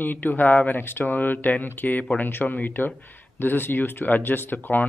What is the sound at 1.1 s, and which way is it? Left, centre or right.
Speech, left.